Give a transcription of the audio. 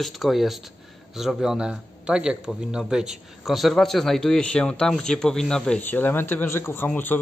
Wszystko jest zrobione tak, jak powinno być. Konserwacja znajduje się tam, gdzie powinna być. Elementy wężyków hamulcowych.